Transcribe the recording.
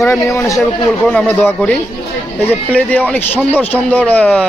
মেহমান হিসেবে কবুল করুন, আমরা দোয়া করি। এই যে প্লে দিয়ে অনেক সুন্দর সুন্দর।